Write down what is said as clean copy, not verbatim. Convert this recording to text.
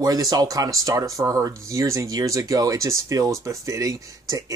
Where this all kind of started for her years and years ago. It just feels befitting to